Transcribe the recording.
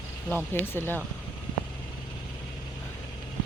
ร้องเพลงเสร็จแล้ว